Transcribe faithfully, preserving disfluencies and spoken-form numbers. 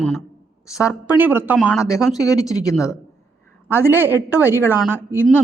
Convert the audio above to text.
സർപ്പിണി വൃത്തമാണ് അദ്ദേഹം സ്വീകരിച്ചിരിക്കുന്നത്. അതിലെ എട്ട് വരികളാണ് ഇന്ന്.